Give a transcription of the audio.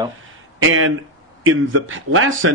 And in the last century,